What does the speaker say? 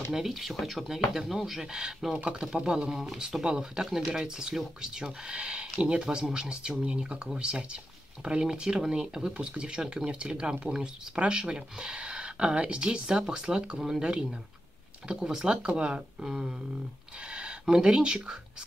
Обновить, все хочу обновить давно уже, но как-то по баллам 100 баллов и так набирается с легкостью, и нет возможности у меня никак его взять. Про лимитированный выпуск девчонки у меня в Телеграм, помню, спрашивали. Здесь запах сладкого мандарина. Такого сладкого мандаринчик с